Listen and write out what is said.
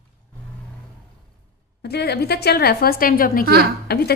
मतलब अभी तक चल रहा है, फर्स्ट टाइम जो आपने किया। हाँ। अभी तक।